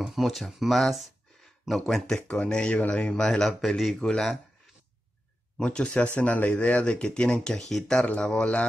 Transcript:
Muchas más. No cuentes con ello, con la misma de la película. Muchos se hacen a la idea de que tienen que agitar la bola.